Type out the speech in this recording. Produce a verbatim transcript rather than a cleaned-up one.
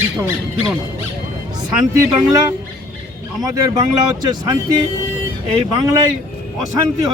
দিব না। শান্তি বাংলা, আমাদের বাংলা হচ্ছে শান্তি। এই বাংলায় অশান্তি।